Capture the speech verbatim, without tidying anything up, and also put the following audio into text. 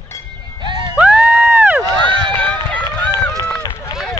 Woo!